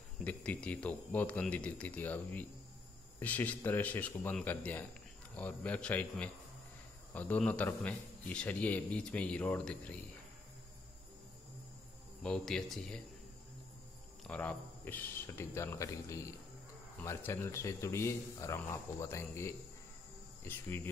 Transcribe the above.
दिखती थी तो बहुत गंदी दिखती थी। अभी इस तरह से इसको बंद कर दिया है। और बैक साइड में और दोनों तरफ में ये सरिये बीच में ये रोड दिख रही है, बहुत ही अच्छी है। और आप इस सटीक जानकारी के लिए हमारे चैनल से जुड़िए और हम आपको बताएंगे इस वीडियो।